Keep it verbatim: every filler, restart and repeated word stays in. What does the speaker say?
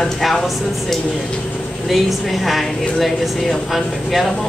Allison Senior leaves behind a legacy of unforgettable.